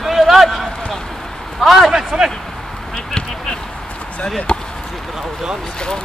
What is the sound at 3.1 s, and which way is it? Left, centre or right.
Speech, centre.